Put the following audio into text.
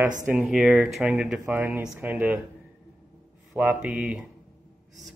In here, trying to define these kind of floppy.